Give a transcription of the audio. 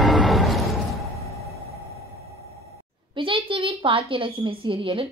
விஜய் டிவியின் பாக்கியலட்சுமி சீரியலில்